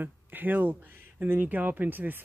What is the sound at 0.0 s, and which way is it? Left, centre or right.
Speech, right.